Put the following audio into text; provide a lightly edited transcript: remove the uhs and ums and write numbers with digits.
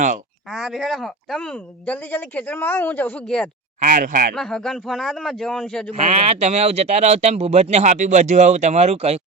હા, હેડો હો. તમે જલ્દી જલ્દી ખેતરમાં આવો, હું જઉં છું ઘેર. હારું હારું. મારા હગાન ફોન આવ્યો તો મારે જવાનું છે હજુ બહાર. હા, તમે આવું જતા રહો, તમે ભૂપતને આપી બધું આવું તમારું કઈ.